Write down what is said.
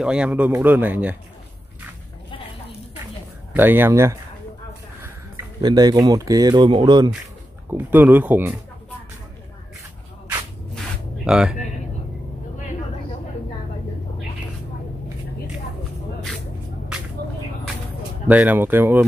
Anh em đôi mẫu đơn này nhỉ. Đây anh em nhé. Bên đây có một cái đôi mẫu đơn cũng tương đối khủng. Rồi. Đây là một cái mẫu đơn.